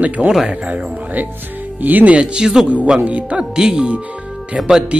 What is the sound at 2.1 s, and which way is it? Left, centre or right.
Speech, centre.